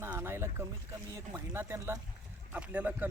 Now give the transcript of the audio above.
आणायला कमीत कमी एक महिना त्यांना आपल्याला.